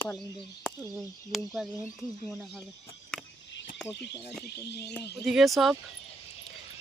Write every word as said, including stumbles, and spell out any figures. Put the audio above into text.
কলাই দেবো। ডিম কলাই খুব মনে হবে। কপি চারা দুটো নিয়ে এলাম। ওদিকে সব।